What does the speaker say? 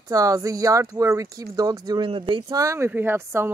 The yard where we keep dogs during the daytime. If we have some.